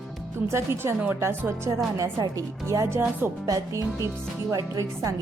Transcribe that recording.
तुमचा किचन ओटा स्वच्छ राहण्यासाठी या ज्या सोप्या 3 टिप्स किंवा ट्रिक्स सांगितल्या.